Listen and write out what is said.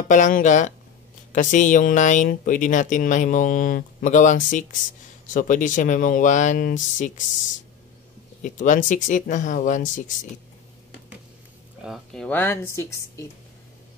Palangga, kasi yung 9 pwede natin mahimong magawang 6. So pwede siya mahimong 1 6 8 1 6 8 na ha, 1 6 8. Okay, 1 6 8.